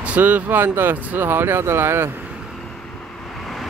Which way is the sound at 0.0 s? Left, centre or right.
Right.